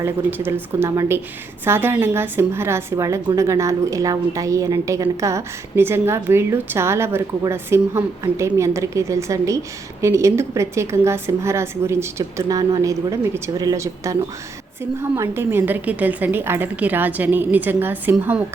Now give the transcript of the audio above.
వాళ్ళ గురించి తెలుసుకుందామండి. సాధారణంగా సింహరాశి వాళ్ళ గుణగణాలు ఎలా ఉంటాయి అని అంటే కనుక నిజంగా వీళ్ళు చాలా వరకు కూడా సింహం అంటే మీ అందరికీ తెలుసండి. నేను ఎందుకు ప్రత్యేకంగా సింహరాశి గురించి చెప్తున్నాను అనేది కూడా మీకు చివరిలో చెప్తాను. సింహం అంటే మీ అందరికీ తెలుసండి, అడవికి రాజని. నిజంగా సింహం ఒక